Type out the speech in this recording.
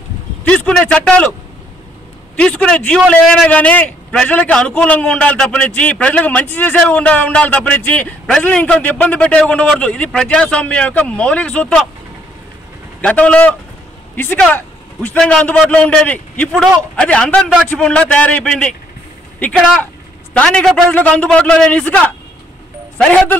తీసుకునే చట్టాలు, తీసుకునే జీవోలు ఏవైనా కానీ ప్రజలకు అనుకూలంగా ఉండాలి తప్పనిచ్చి, ప్రజలకు మంచి చేసేవి ఉండాలి తప్పనిచ్చి, ప్రజలు ఇంకా ఇబ్బంది పెట్టేవి ఉండకూడదు. ఇది ప్రజాస్వామ్యం యొక్క మౌలిక సూత్రం. గతంలో ఇసుక ఉచితంగా అందుబాటులో ఉండేది, ఇప్పుడు అది అందం ద్రాక్ష పండులా తయారైపోయింది. ఇక్కడ స్థానిక ప్రజలకు అందుబాటులో లేని ఇసుక సరిహద్దులు.